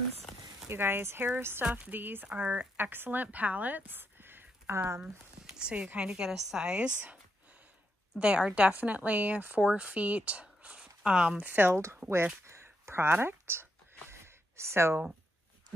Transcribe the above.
You guys, hair stuff, these are excellent palettes. So you kind of get a size. They are definitely 4 feet filled with product. So